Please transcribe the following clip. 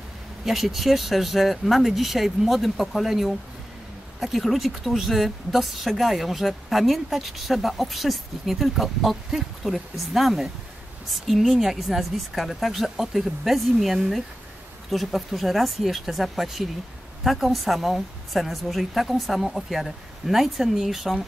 Ja się cieszę, że mamy dzisiaj w młodym pokoleniu takich ludzi, którzy dostrzegają, że pamiętać trzeba o wszystkich, nie tylko o tych, których znamy z imienia i z nazwiska, ale także o tych bezimiennych, którzy, powtórzę raz jeszcze, zapłacili taką samą cenę, złożyli taką samą ofiarę, najcenniejszą.